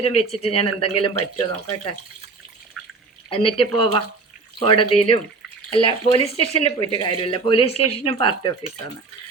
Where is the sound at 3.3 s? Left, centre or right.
Left.